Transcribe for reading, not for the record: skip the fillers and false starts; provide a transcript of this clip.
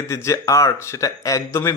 যে আর্ট সেটা একদমই।